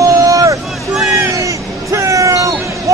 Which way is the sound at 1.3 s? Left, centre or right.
Right.